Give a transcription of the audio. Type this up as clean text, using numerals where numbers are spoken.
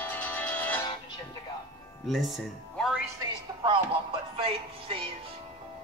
Relationship to God. Listen. Worry sees the problem, but faith sees.